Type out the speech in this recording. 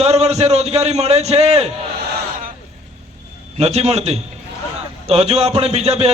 દર વર્ષે રોજગારી મળે છે? નથી મળતી. તો હજુ આપણે બીજા બે.